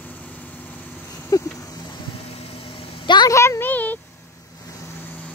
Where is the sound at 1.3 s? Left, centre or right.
Left.